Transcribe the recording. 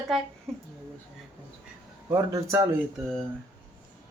काय? ऑर्डर चालू आहे इथं.